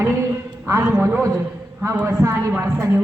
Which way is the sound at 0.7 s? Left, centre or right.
Right.